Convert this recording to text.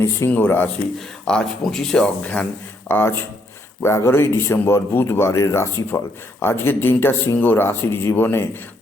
সিংহ রাশি, আজ 25শে অঘ্রাণ, আজ 11ই ডিসেম্বর বুধবারের রাশিফল। আজকের দিনটা সিংহ রাশির জীবনে।